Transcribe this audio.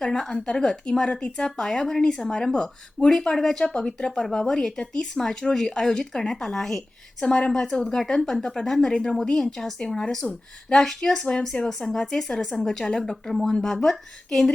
करणाअंतर्गत इमारतीचा पायाभरणी समारंभ गुढीपाडव्याच्या पवित्र पर्वावर येत्या 30 मार्च रोजी आयोजित करण्यात आला आहे. समारंभाचं उद्घाटन पंतप्रधान नरेंद्र मोदी यांच्या हस्ते होणार असून राष्ट्रीय स्वयंसेवक संघाचे सरसंघचालक डॉ. मोहन भागवत, केंद्रीय.